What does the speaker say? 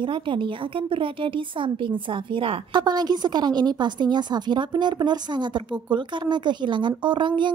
Dan ia akan berada di samping Safira. Apalagi sekarang ini pastinya Safira benar-benar sangat terpukul karena kehilangan orang yang